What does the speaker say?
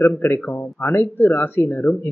கிடைக்கும். அனைத்து ராசியினரும்.